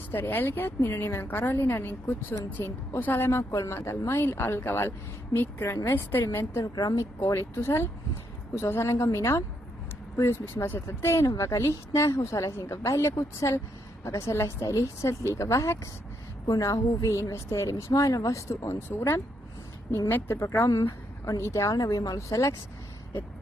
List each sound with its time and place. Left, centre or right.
0.1 s a woman's voice: left
6.6 s a woman's voice: left
7.0 s a woman's voice: left